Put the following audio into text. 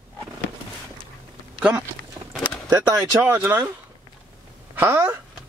Come on. That thing charging, ain't it? Huh?